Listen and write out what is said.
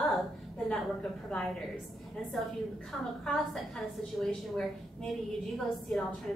Of the network of providers. And so if you come across that kind of situation where maybe you do go see an alternative